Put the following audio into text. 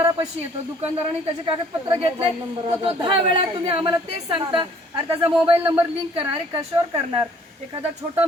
दुकानदारापाशी येतो, दुकानदाराने त्याचे कागदपत्र घेतले तर तो 10 वेळा तुम्ही आम्हाला तेच सांगता, अरे त्याचा mobile number link करा. अरे कशावर करणार? एखादा छोटा.